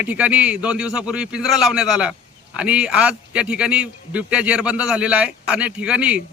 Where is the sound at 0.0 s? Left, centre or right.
Centre.